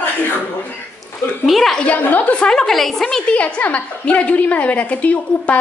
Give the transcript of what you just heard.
Mira, ya, no, tú sabes lo que le dice mi tía, chama. Mira, Yurima, de verdad que estoy ocupada.